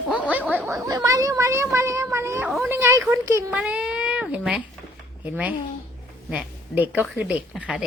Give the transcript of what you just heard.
โอ้ยโอ้ยโอ้ยโอ้ยมาแล้วมาแล้วมาแล้วมาแล้วโอ้นี่ไงคนเก่งมาแล้ว เห็นไหม เห็นไหม เนี่ย เด็กก็คือเด็กนะคะ